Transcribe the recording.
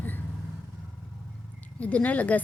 ಇದನ್ನು.